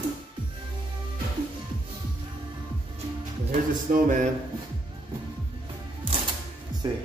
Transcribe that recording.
And here's the snowman. Let's see.